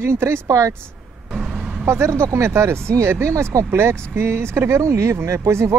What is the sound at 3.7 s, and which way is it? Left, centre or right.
Speech, right.